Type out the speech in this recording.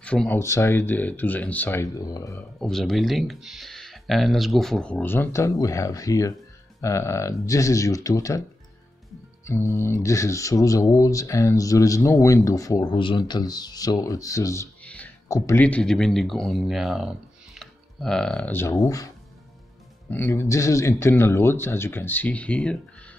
From outside to the inside of the building. And let's go for horizontal. We have here, this is your total. This is through the walls, and there is no window for horizontal, so it is completely depending on the roof. This is internal loads, as you can see here.